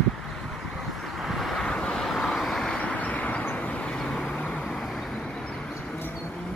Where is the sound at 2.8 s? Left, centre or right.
Left.